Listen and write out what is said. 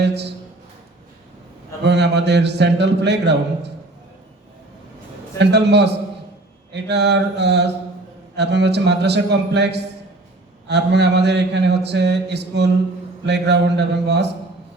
এবং আমাদের central playground, central মস্ক এটার এবং হচ্ছে মাদ্রাসা কমপ্লেক্স এবং আমাদের এখানে হচ্ছে স্কুল প্লেগ্রাউন্ড এবং মস্ক।